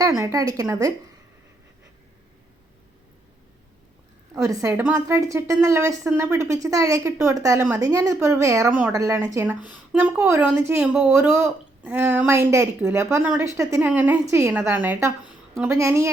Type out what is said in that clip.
കേട്ടോ അടിക്കണത്. ഒരു സൈഡ് മാത്രം അടിച്ചിട്ട് നല്ല വശത്തുനിന്ന് പിടിപ്പിച്ച് താഴേക്ക് ഇട്ട് കൊടുത്താലും മതി. ഞാനിപ്പോൾ വേറെ മോഡലിലാണ് ചെയ്യണത്. നമുക്ക് ഓരോന്ന് ചെയ്യുമ്പോൾ ഓരോ മൈൻഡായിരിക്കുമല്ലോ. അപ്പോൾ നമ്മുടെ ഇഷ്ടത്തിന് അങ്ങനെ ചെയ്യണതാണ് കേട്ടോ. അപ്പോൾ ഞാൻ ഈ